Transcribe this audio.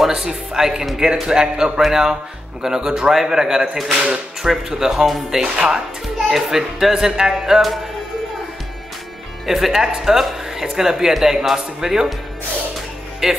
Want to see if I can get it to act up right now. I'm gonna go drive it. I gotta take a little trip to the Home Depot. If it doesn't act up, if it acts up, it's gonna be a diagnostic video. If